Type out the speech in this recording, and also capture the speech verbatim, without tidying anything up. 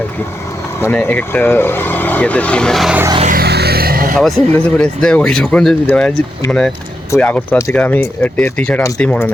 আর কি, মানে এক একটা ইয়েতে টিমে আবার সেম ড্রেসে পরে এসে। যাই হোক, যখন যদি মানে মানে ওই আগরতলা থেকে আমি টি শার্ট আনতেই মনে নেই।